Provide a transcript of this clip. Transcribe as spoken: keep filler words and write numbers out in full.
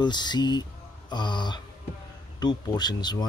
We'll see uh, two portions. One.